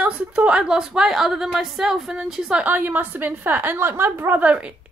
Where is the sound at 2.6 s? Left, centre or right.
Right.